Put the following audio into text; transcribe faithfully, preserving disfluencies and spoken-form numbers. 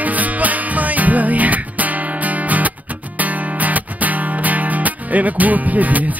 By my bly. En ek hoop jy weet.